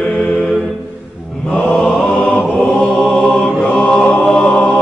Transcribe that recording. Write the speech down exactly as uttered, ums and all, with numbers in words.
На Бога.